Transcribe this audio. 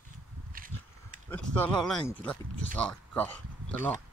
Nyt täällä on lenkillä pitkästä aikaa. Täällä on.